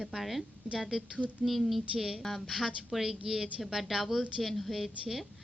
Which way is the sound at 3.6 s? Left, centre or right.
Centre.